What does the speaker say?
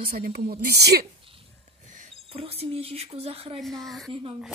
Sa idem pomodliť. Prosím, Ježišku, zachraň nás, nech nám.